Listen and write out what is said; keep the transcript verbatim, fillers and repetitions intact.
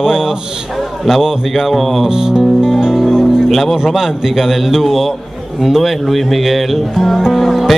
Voz, la voz, digamos, la voz romántica del dúo no es Luis Miguel.